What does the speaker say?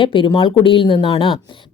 പെരുമാൾക്കുടിയിൽ നിന്നാണ്.